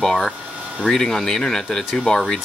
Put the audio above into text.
bar, reading on the internet that a 2 bar reads